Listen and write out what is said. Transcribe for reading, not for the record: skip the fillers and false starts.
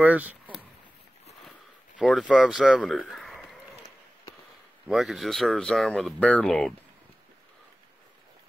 Anyways, 4570. Micah just hurt his arm with a bear load.